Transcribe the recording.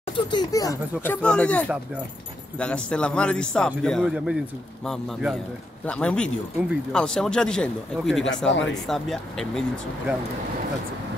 Tutti via, c'è Castellammare di Stabia. Da Castellammare di Stabia. Ci vediamo di Made in Sud. Mamma mia. Grande. No, ma è un video? Un video. Ah, lo stiamo già dicendo. E quindi Castellammare di Stabia è Made in Sud. Grande, grazie.